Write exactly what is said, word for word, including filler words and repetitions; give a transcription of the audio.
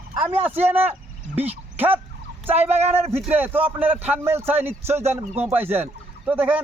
আমি আছি এনে বিখ্যাত চাই বাগানের ভিতরে। তো আপনারা থাম্বনেল চাই নিশ্চয় জান গম পাইছেন। তো দেখেন।